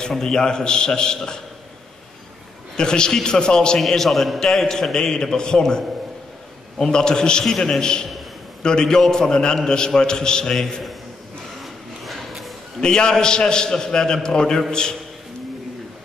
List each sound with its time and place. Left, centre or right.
0.0 s a man's voice: centre
2.7 s a man's voice: centre
3.8 s a man's voice: centre
11.6 s a sound: centre
12.8 s a man's voice: centre